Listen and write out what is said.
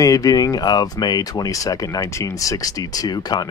The evening of May 22nd, 1962,